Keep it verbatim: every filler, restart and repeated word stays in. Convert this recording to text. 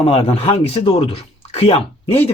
Açıklamalardan hangisi doğrudur? Kıyam. Neydi?